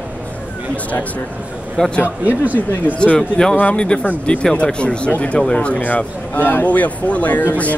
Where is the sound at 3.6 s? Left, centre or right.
Left.